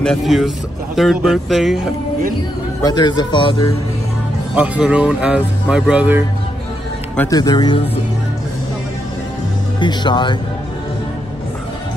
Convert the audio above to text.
Nephew's third birthday. Right there is the father, also known as my brother. Right there, there he is. He's shy.